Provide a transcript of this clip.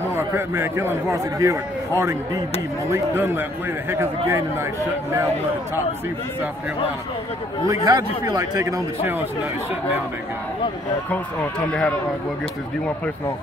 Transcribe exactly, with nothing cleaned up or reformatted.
More Pet Man, Carolina Varsity here with Harding D B Malik Dunlap played a heck of a game tonight, shutting down one of the top receivers in South Carolina. Malik, how did you feel like taking on the challenge tonight and shutting down that guy? Uh, Coach uh, told me how to uh, go against this D one person on.